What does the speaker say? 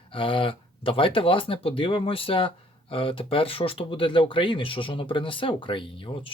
Давайте, власне, подивимося тепер, що ж то буде для України, що ж воно принесе Україні. От.